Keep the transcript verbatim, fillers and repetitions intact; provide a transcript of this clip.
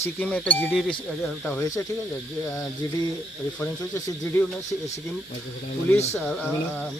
সিকিমে একটা জিডি একটা হয়েছে, ঠিক আছে, জিডি রেফারেন্স হয়েছে। সেই জিডি সিকিম পুলিশ আহ, আহ,